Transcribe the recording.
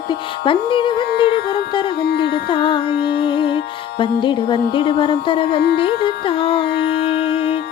வந்திடு வந்திடு வரம் தர வந்திடு தாயே, வந்திடு வந்திடு வரம் தர வந்திடு தாயே.